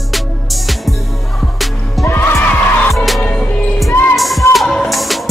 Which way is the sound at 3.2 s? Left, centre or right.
Centre.